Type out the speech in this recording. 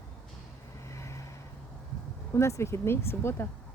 У нас вихідний, субота.